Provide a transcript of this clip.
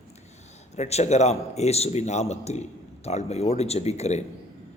இரட்சகராம் இயேசுவின் நாமத்தில் தாழ்மையோடு ஜெபிக்கிறேன்.